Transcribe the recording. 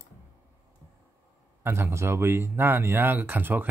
按成 Ctrl V，那你那个 Ctrl。